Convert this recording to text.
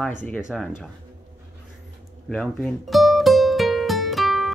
Size 嘅雙人床，兩邊。